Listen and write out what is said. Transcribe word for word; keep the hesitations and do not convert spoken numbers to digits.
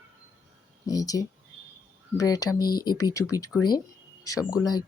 এই যে ব্রেড আমি এপিট উপিট করে সবগুলো।